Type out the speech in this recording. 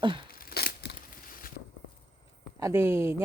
അതെ.